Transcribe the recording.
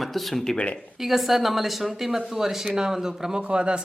ಮತ್ತು ಶುಂಠಿ ಬೆಳೆ. ಈಗ ಸರ್, ನಮ್ಮಲ್ಲಿ ಶುಂಠಿ ಮತ್ತು ಅರಿಶಿಣ ಒಂದು ಪ್ರಮುಖವಾದ.